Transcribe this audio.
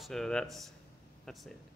So that's it.